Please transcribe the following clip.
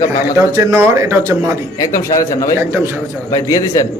এটা হচ্ছে নর, এটা হচ্ছে মাদি। একদম 4.5 না ভাই? একদম 4.5। ভাই দিয়ে দিছেন?